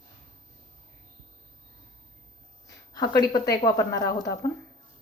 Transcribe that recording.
हा कढीपत्ता एक वापरणार आहोत आपण.